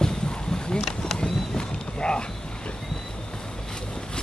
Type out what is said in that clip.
Ja.